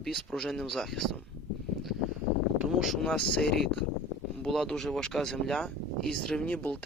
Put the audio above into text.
З пружинним захистом. Тому що у нас цей рік була дуже важка земля і зривні болти.